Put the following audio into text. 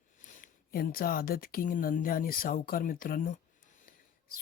यांचा आदत किंग नंद्या आणि सावकार मित्रांनो.